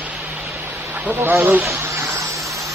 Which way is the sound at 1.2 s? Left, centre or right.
Right.